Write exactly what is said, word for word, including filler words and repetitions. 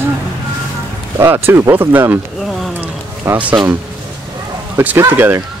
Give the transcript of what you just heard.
Ah, two, both of them. Awesome. Looks good together.